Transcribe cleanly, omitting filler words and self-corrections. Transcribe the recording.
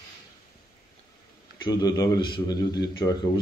Čudo, doveli su me ljudi, čoveka.